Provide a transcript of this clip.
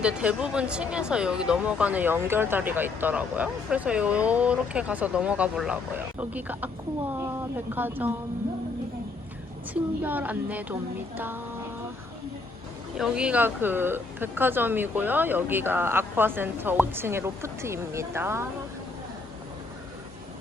근데 대부분 층에서 여기 넘어가는 연결다리가 있더라고요. 그래서 이렇게 가서 넘어가 보려고요. 여기가 아코아 백화점 층별 안내도입니다. 여기가 그 백화점이고요. 여기가 아쿠아센터 5층의 로프트입니다.